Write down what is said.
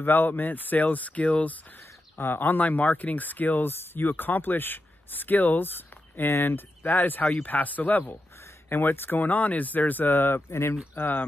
Development, sales skills, online marketing skills. You accomplish skills, and that is how you pass the level. And what's going on is there's an